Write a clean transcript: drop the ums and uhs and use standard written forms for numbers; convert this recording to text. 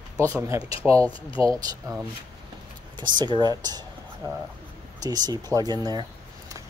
Both of them have a 12 volt, like a cigarette DC plug in there.